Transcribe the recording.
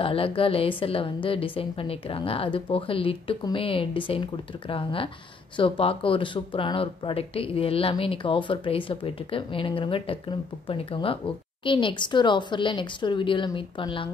அழகாக லேசரில் வந்து டிசைன் பண்ணிக்கிறாங்க. அது போக லிட்டுக்குமே டிசைன் கொடுத்துருக்குறாங்க. ஸோ பார்க்க ஒரு சூப்பரான ஒரு ப்ராடக்ட்டு. இது எல்லாமே இன்றைக்கி ஆஃபர் ப்ரைஸில் போயிட்டுருக்கு. வேணுங்கிறவங்க டக்குன்னு புக் பண்ணிக்கோங்க. ஓகே, நெக்ஸ்ட் ஒரு ஆஃபரில் நெக்ஸ்ட் ஒரு வீடியோவில் மீட் பண்ணலாங்க.